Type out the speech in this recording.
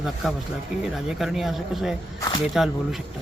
धक्का बसला की राजकारणी असं कसं आहे बेताल बोलू शकतात.